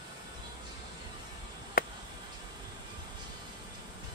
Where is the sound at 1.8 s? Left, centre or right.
Left.